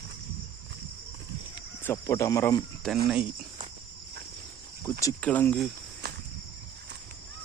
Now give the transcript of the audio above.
சப்போட்டா மரம், தென்னை, குச்சிக்கிழங்கு.